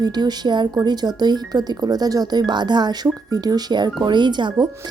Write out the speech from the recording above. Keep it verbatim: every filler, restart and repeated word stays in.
Video share করি, যতই প্রতিকূলতা যতই বাধা আসুক ভিডিও শেয়ার করেই যাব।